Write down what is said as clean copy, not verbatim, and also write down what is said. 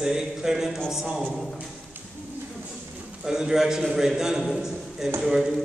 Clarinet Ensemble, under the direction of Ray Dunavant and Jordan